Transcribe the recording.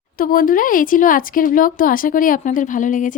তো বন্ধুরা, এই ছিল আজকের ব্লগ। তো আশা করি আপনাদের ভালো লেগেছে।